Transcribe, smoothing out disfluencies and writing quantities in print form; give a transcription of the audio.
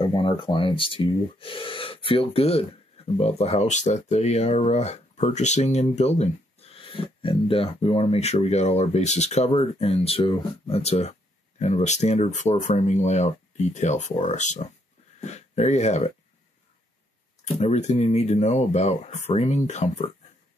I want our clients to feel good about the house that they are purchasing and building. And we want to make sure we got all our bases covered. And so that's a kind of a standard floor framing layout detail for us. So there you have it. Everything you need to know about framing comfort.